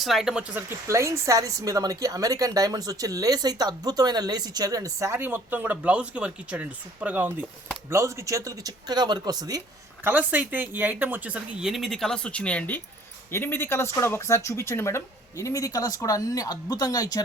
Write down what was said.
Item వచ్చేసరికి plain saris మీద మనకి అమెరికన్ డైమండ్స్ వచ్చి లేస్ అయితే అద్భుతమైన లేస్ ఇచ్చారు. అండ్ శారీ మొత్తం కూడా బ్లౌజ్ కి వర్క్ ఇచ్చాడండి. సూపర్ గా ఉంది. బ్లౌజ్ కి చేతులకి చక్కగా వర్క్ వస్తుంది. కలర్స్ అయితే ఈ ఐటమ్ వచ్చేసరికి 8 కలర్స్ వచ్చినాయండి. 8 కలర్స్ కూడా ఒకసారి చూపించండి మేడం. 8 కలర్స్ కూడా అన్ని అద్భుతంగా ఇచ్చారు.